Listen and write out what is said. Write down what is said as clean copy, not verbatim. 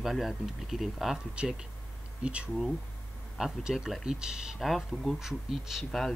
Value has been duplicated. I have to check each row. I have to check like each, I have to go through each value.